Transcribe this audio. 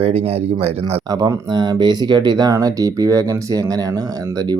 Dividing ആയിരിക്കും വരുന്നത്. അപ്പം ബേസിക്കായിട്ട് ഇതാണ് TP vacancy എങ്ങനെയാണ് എന്താ.